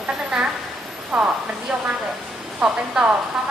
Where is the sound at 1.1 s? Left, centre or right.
Centre.